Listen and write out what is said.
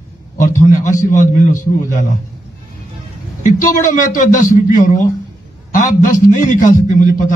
और थाने आशीर्वाद मिलनो शुरू हो जाला। इतो बड़ो महत्व है 10 रुपयों रो। आप 10 नहीं निकाल सकते, मुझे पता।